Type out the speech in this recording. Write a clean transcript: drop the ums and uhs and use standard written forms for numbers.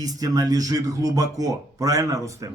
Истина лежит глубоко. Правильно, Рустем?